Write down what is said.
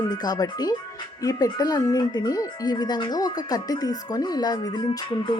ఉంది కాబట్టి ఈ పెట్టెలన్నింటినీ ఈ విధంగా ఒక కత్తి తీసుకొని ఇలా విదిలించుకుంటూ.